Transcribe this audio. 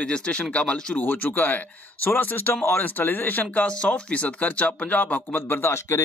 Registration का अमल शुरू हो चुका है। सोलर सिस्टम और इंस्टॉलेशन का 100% खर्चा पंजाब हुकूमत बर्दाश्त करे।